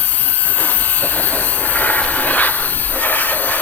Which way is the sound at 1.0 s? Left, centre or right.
Left.